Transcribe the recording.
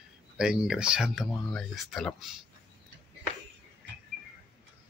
ഭയങ്കര ശാന്തമായ സ്ഥലം.